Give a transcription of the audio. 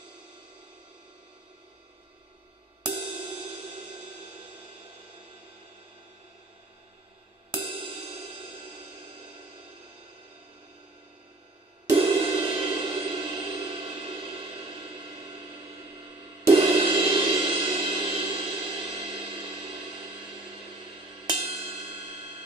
(no speech)